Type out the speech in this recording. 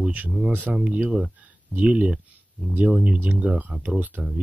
Лучше. Но на самом деле дело не в деньгах, а просто.